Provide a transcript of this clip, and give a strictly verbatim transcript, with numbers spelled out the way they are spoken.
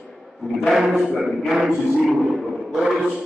Juntamos, platicamos, hicimos los protocolos.